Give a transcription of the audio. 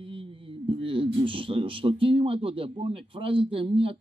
Στο κίνημα των Τεμπών εκφράζεται μία